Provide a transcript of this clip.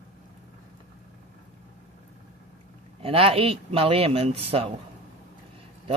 And I eat my lemons, so.